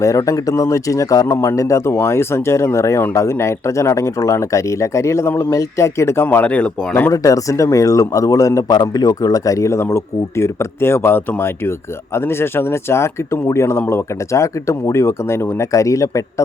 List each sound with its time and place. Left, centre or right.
0.0 s a man's voice: left
6.2 s speech: left
7.1 s a man's voice: left
8.7 s speech: left